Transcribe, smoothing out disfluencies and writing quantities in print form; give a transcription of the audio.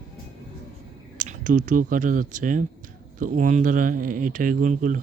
Two two কাটা যাচ্ছে, তো ওয়ান দ্বারা এটাই গুণ করলে।